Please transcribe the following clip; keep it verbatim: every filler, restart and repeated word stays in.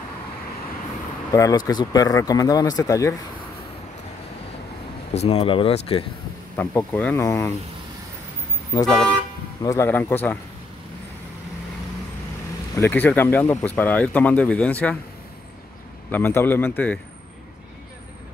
Para los que super recomendaban este taller, pues no, la verdad es que tampoco, ¿eh? No, no es la, no es la gran cosa. Le quise ir cambiando pues para ir tomando evidencia. Lamentablemente.